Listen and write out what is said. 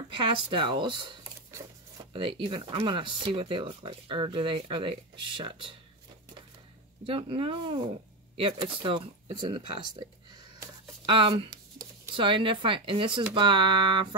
Pastels. Are they even, I'm gonna see what they look like. Or are they shut? I don't know. Yep, it's in the plastic. So I ended up finding, and this is by